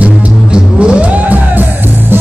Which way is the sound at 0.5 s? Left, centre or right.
Centre.